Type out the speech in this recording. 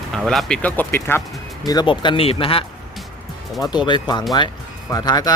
เวลาปิดก็กดปิดครับ มีระบบกันหนีบนะฮะ ผมเอาตัวไปขวางไว้ ฝาท้ายก็